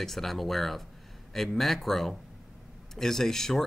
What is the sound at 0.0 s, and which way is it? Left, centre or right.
Speech, centre.